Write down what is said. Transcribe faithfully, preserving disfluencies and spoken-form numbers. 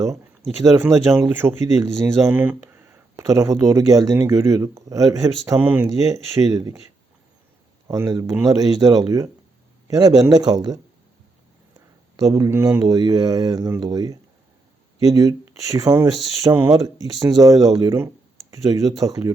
İki tarafında jungle'ı çok iyi değildi. Xin Zhao'nun bu tarafa doğru geldiğini görüyorduk. Hepsi tamam diye şey dedik. Anladı. Bunlar ejder alıyor. Gene bende kaldı. W'mdan dolayı veya E'den dolayı. Geliyor. Şifam ve sıçram var. İkisini Zhao'ya da alıyorum. Güzel güzel takılıyorum.